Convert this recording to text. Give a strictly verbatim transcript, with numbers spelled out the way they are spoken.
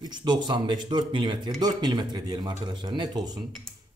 üç doksan beş, dört milimetre, dört milimetre diyelim arkadaşlar, net olsun.